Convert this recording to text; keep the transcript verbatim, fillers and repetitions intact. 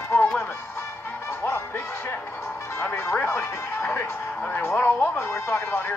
For women. But what a big chick. I mean, really. I mean, what a woman we're talking about here.